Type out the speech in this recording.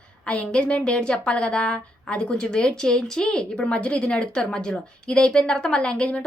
ఆ engagement date చెప్పాలి కదా, అది కొంచెం వెయిట్ చేయించి ఇప్పుడు మధ్యలో ఇది నడుపుతారు. మధ్యలో ఇది అయిపోయిన తర్వాత మళ్ళీ ఎంగేజ్మెంట్.